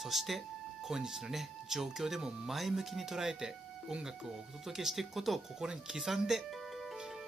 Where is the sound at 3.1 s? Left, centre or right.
Centre.